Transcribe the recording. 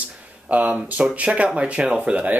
So check out my channel for that. I